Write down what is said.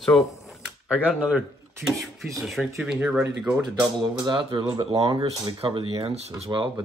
So I got another two pieces of shrink tubing here ready to go to double over that. They're a little bit longer, so they cover the ends as well, but